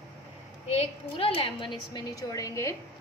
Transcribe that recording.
एक पूरा लेमन इसमें निचोड़ेंगे।